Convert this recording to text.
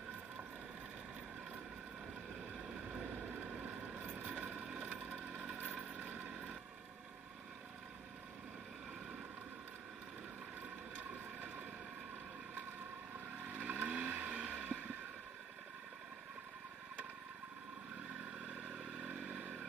(no speech)